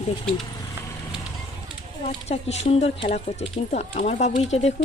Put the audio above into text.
দেখুন বাচ্চা কি সুন্দর খেলা করছে, কিন্তু আমার বাবুইকে দেখুন।